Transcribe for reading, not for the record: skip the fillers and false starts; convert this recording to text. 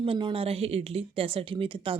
बनवणार आहे इडली, त्यासाठी मी इथे तांदूळ.